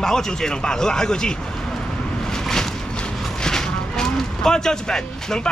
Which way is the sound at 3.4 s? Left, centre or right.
Centre.